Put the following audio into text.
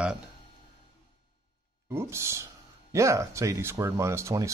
Oops. Yeah, it's 80 squared minus 20